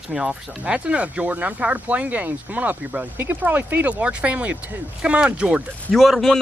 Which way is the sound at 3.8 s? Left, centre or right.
Right.